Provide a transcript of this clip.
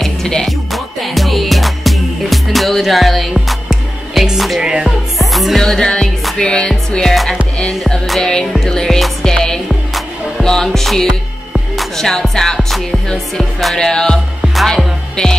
Today. You want that? Indeed. It's the Nola Darling experience. Nola Darling experience. We are at the end of a very delirious day. Long shoot. Shouts out to Hill City Photo and Bang.